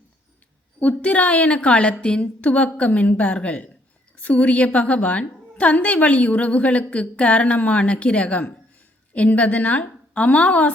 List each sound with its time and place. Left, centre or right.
0.8 s a woman's voice: left